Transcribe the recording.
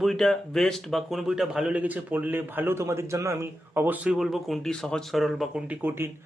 বইটা বেস্ট বা কোন বইটা ভালো লেগেছে, পড়লে ভালো তোমাদের জন্য, আমি অবশ্যই বলবো কোনটি সহজ সরল বা কোনটি কঠিন।